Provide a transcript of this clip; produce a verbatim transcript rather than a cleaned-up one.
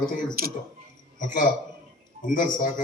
ఇస్తుంటాం. అట్లా అందరు సహకారం.